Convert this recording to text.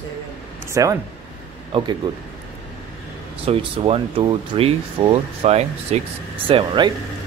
7. Okay, good. So it's 1, 2, 3, 4, 5, 6, 7, right?